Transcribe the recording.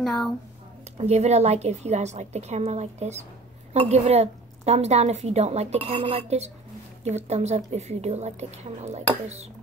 No. Give it a like if you guys like the camera like this. No, give it a thumbs down if you don't like the camera like this. Give it a thumbs up if you do like the camera like this.